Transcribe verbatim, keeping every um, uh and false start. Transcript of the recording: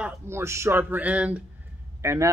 More sharper end, and that.